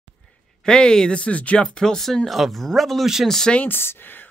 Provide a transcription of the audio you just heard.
Hey, this is Jeff Pilson of Revolution Saints.